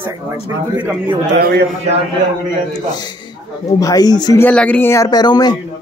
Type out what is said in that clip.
Excitement बिल्कुल भी कम नहीं होता। वो भाई सीढ़ियाँ लग रही हैं यार पैरों में।